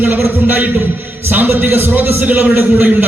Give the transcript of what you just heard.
അവർക്കുണ്ടായിട്ടും സാമ്പത്തിക സ്രോതസ്സുകൾ അവരുടെ കൂടെ.